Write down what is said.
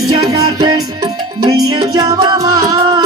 জায়গাতে নিয়ে যাওয়া।